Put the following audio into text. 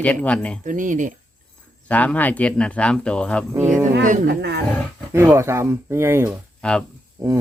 7งวดนี่ ตัวนี้เด็ 357น่ะสามตัวครับ นี่ตัวครึ่ง ขนาด นี่บ่สามนี่ไงบ่ ครับ